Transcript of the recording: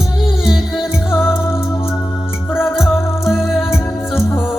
คืนคง ระทมเหมือนสุโข